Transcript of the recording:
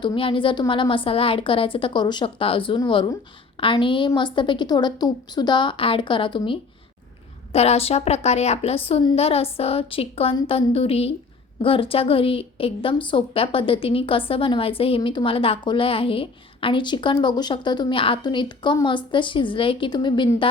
तुम्ही. आणि जर तुम्हाला मसाला ॲड करायचा तर करू शकता अजून वरून. आणि मस्तपैकी थोडं तूपसुद्धा ॲड करा तुम्ही. तर अशा प्रकारे आपलं सुंदर असं चिकन तंदुरी घरच्या घरी एकदम सोप्या पद्धतीने कसं बनवायचं हे मी तुम्हाला दाखवलं आहे. आणि चिकन बघू शकता तुम्ही, आतून इतकं मस्त शिजलं आहे की तुम्ही बिंदास.